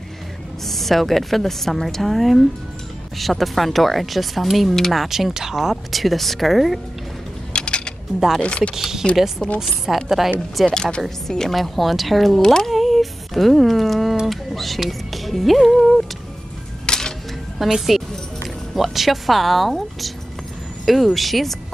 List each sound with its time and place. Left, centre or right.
0.7 s a woman's voice: centre
5.0 s speech: centre
7.5 s a sound: left
8.4 s speech: left
8.7 s a woman's voice: centre
9.4 s speech: centre
9.8 s a woman's voice: centre
10.7 s a woman's voice: centre
12.4 s speech: centre
16.8 s music: centre
17.6 s speech: centre